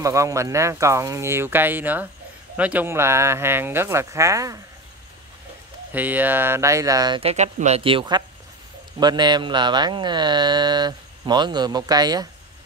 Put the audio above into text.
Bà con mình á, còn nhiều cây nữa, nói chung là hàng rất là khá. Thì đây là cái cách mà chiều khách bên em là bán mỗi người một cây á.